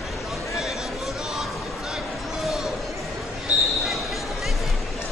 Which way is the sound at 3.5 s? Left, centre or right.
Right.